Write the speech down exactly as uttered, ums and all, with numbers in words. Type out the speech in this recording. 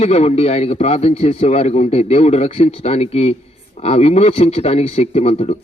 ఉండి ఆయనకు ప్రార్థన చేసేవారిగా ఉంటే దేవుడు రక్షించడానికి, ఆ విమోచించడానికి శక్తిమంతుడు.